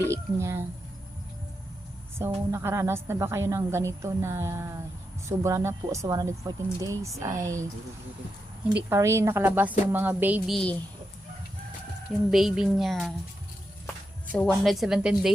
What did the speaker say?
Biik niya. So, nakaranas na ba kayo ng ganito na sobra na po sa 114 days ay hindi pa rin nakalabas yung mga baby? Yung baby niya. So, 117 days.